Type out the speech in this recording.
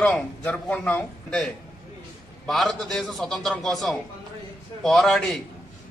జరుపుకుంటున్నాం. అంటే భారతదేశ స్వతంత్రం కోసం పోరాడి.